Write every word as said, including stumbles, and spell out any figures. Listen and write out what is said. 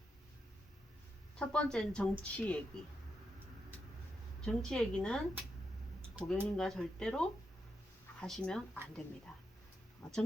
첫 번째는 정치 얘기. 정치 얘기는 고객님과 절대로 하시면 안 됩니다. 어,